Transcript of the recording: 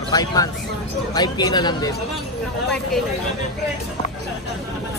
5 months. 5K na lang din. 5K na lang.